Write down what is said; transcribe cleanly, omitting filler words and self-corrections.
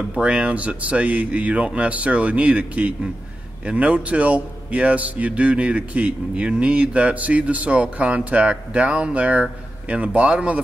Brands that say you don't necessarily need a Keeton. In no-till, yes, you do need a Keeton. You need that seed-to-soil contact down there in the bottom of the